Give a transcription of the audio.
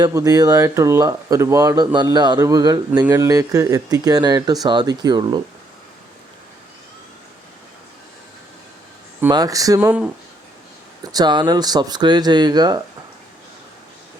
പുതിയതായിട്ടുള്ള ഒരുപാട് നല്ല അറിവുകൾ നിങ്ങളിലേക്ക് എത്തിക്കാനായിട്ട് സാധിക്കുകയുള്ളൂ. Maximum channel subscribe ചെയ്യുക.